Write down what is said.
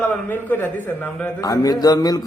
আবার মিল করে দিছেন আমরা। আমি তো মিল।